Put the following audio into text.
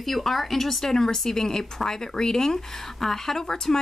If you are interested in receiving a private reading, head over to my